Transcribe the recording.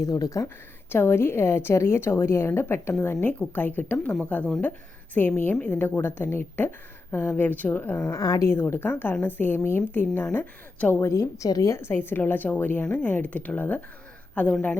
ചെയ്ത് കൊടുക്കാം. ചവ്വരി ചെറിയ ചവ്വരി ആയതുകൊണ്ട് പെട്ടെന്ന് തന്നെ കുക്കായി കിട്ടും. നമുക്കതുകൊണ്ട് സേമിയയും ഇതിന്റെ കൂടെ തന്നെ ഇട്ട് വേവിച്ച് ആഡ് ചെയ്ത് കൊടുക്കാം. കാരണം സേമിയയും തിന്നാണ്, ചവ്വരിയും ചെറിയ സൈസിലുള്ള ചവ്വരിയാണ് ഞാൻ എടുത്തിട്ടുള്ളത്. അതുകൊണ്ടാണ്.